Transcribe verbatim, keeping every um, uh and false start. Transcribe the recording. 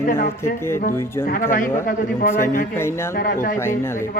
থেকে দুইজন খেলোয়াড় এবং সেমিফাইনাল ও ফাইনালে।